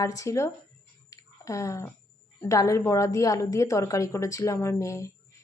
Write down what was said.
আর ছিল ডালের বড়া দিয়ে আলু দিয়ে তরকারি করেছিল আমার মেয়ে।